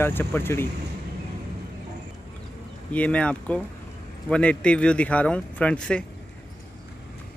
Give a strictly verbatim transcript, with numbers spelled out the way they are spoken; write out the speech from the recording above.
चप्पड़ चिड़ी। ये मैं आपको one eighty view दिखा रहा हूँ फ्रंट से।